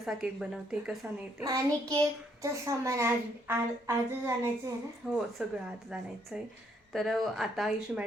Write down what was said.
कसा केक बनवते, कसा नाही ते. आणि केकचं सामान आजच आणायचं आहे ना? हो, सगळं आज आणायचं आहे. तर आता इशू.